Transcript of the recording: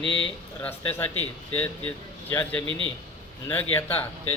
आणि रस्त्यासाठी ते ते ज्या जमिनी न घेता ते.